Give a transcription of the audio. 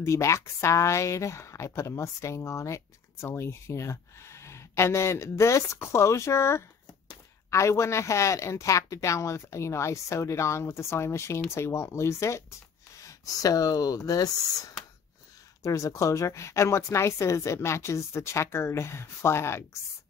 The back side, I put a Mustang on it. It's only, you know. And then this closure, I went ahead and tacked it down with, you know, I sewed it on with the sewing machine so you won't lose it. So this, there's a closure. And what's nice is it matches the checkered flags.